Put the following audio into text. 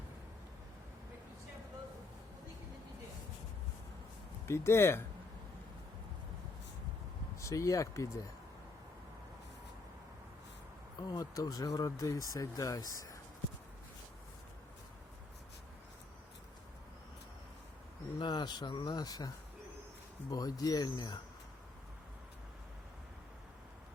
Піде. Ще як піде. От то вже вродився й дайся. Наша богадільня.